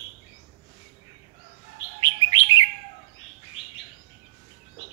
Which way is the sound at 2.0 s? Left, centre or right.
Centre.